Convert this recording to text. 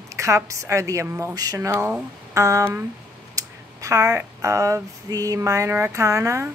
Cups are the emotional part of the minor arcana.